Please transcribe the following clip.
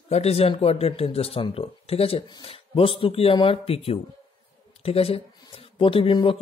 Cartesian coordinate নির্দেশতন্ত্র, ঠিক আছে। বস্তু কি আমার PQ, ঠিক আছে। প্রতিবিম্ব।